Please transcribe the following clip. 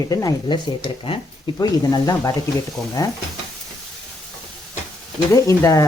நான் இதில் சேர்த்துருக்கேன். இப்போ இது நல்லா வதக்கி விட்டுக்கோங்க. இது இந்த